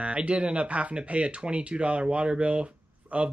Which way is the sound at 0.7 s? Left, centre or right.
Right.